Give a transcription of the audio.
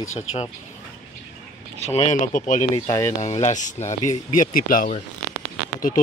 Sa trap. So ngayon magpo-pollinate tayo ng last na BFT flower.